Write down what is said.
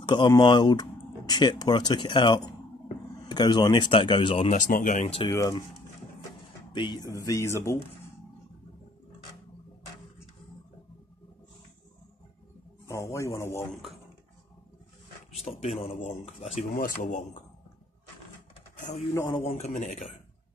Got a mild chip where I took it out. It goes on, if that goes on, that's not going to be visible. Oh, why you on a wonk? Stop being on a wonk. That's even worse than a wonk. How are you not on a wonk a minute ago?